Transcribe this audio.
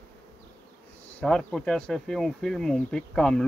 S-ar putea să fie un film un pic cam.